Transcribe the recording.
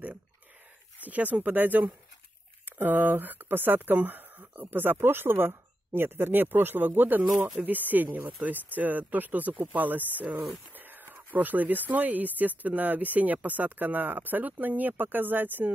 Сейчас мы подойдем к посадкам позапрошлого, нет, вернее, прошлого года, но весеннего. То есть то, что закупалось прошлой весной. Естественно, весенняя посадка, она абсолютно не показательна.